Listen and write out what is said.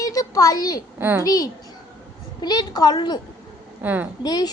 ഇത് പല്ല് ഗ്രീൻ, പിന്നെ ഇത് കണ്ണ്.